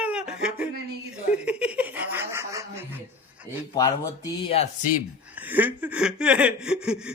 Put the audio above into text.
বাথরুমে নিয়ে গিয়ে ধোয়াবে। আর আমাদের সাজানো হয়ে গিয়েছে। এই পার্বতী আর শিব।